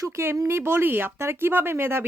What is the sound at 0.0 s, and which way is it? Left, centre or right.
A woman's voice, right.